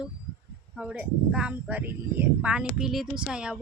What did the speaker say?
હવે કામ કરી લઈએ. પાણી પી લીધું છે અહીંયા.